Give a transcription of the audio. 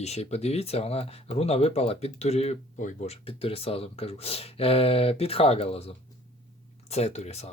Ще й подивіться, вона руна випала під Ой боже, під Турісазом кажу. Під Хагалазом. Це Турісаз.